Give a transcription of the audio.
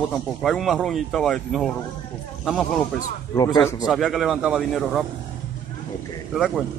Tampoco. Hay un marrón y estaba este, y no robó tampoco. Nada más fueron los pesos. Los pesos, pues. Sabía que levantaba dinero rápido. Okay. ¿Te das cuenta?